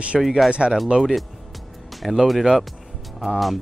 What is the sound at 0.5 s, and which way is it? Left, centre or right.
Speech, right.